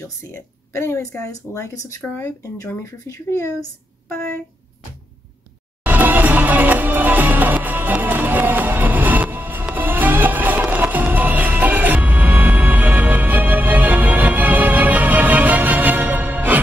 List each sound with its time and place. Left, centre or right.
0.3 s speech: left
2.0 s speech: left
3.3 s speech: left
5.9 s music: right